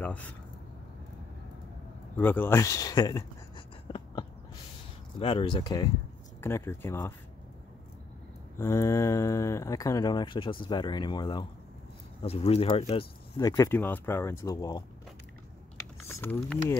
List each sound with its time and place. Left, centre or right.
0.0 s speech: centre
2.1 s speech: centre
8.5 s speech: centre
16.1 s speech: centre